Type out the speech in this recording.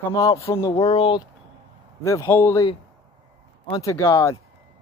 Come out from the world, live holy unto God.